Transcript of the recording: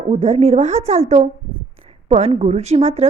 उदरनिर्वाह चालतो. पण गुरुजी मात्र.